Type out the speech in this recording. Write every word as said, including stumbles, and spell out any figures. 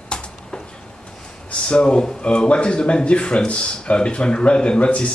So, uh, what is the main difference uh, between RED and RED C?